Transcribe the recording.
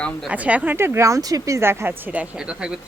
আচ্ছা, এখন একটা ground three piece দেখাচ্ছি, দেখেন। এটা থাকবে।